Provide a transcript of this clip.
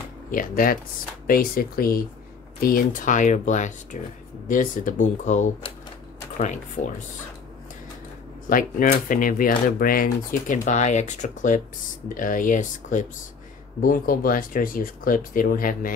Yeah, that's basically the entire blaster. This is the Boomco Crankforce. Like Nerf and every other brand, you can buy extra clips. Yes, clips. Boomco blasters use clips. They don't have